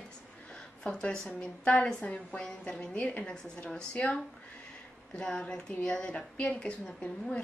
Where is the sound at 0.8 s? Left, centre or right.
Centre.